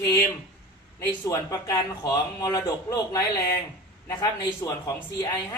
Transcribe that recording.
ลม ในส่วนประกันของมรดกโรคร้ายแรงนะครับ ในส่วนของ CI